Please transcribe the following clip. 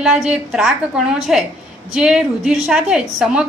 જે ત્રાક કણો છે, જે રુધિર સાથે જ સમગ્ર